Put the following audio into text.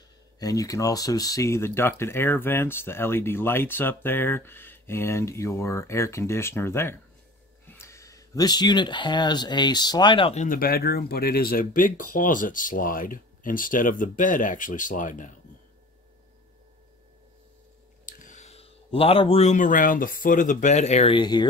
And you can also see the ducted air vents, the LED lights up there, and your air conditioner there. This unit has a slide out in the bedroom, but it is a big closet slide instead of the bed actually sliding out. A lot of room around the foot of the bed area here.